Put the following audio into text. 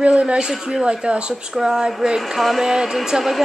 Really nice if you like subscribe, rate, and comment and stuff like that.